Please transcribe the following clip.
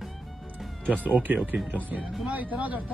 Just okay, just. Tonight another.